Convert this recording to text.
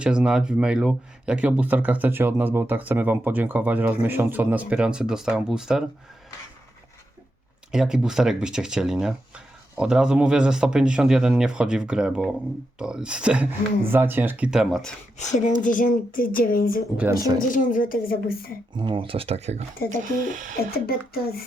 Znać w mailu, jakiego boosterka chcecie od nas, bo tak chcemy wam podziękować. Raz w miesiącu od nas wspierający dostają booster. Jaki boosterek byście chcieli, nie? Od razu mówię, że 151 nie wchodzi w grę, bo to jest za ciężki temat. 79 zł. Więcej. 80 zł za booster. No, coś takiego. To taki etybek to.